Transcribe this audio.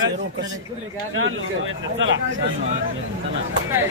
चला.